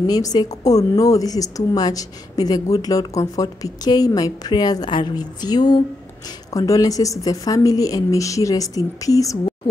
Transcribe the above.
Namesake. Oh no, this is too much. May the good Lord comfort PK. My prayers are with you. Condolences to the family and may she rest in peace.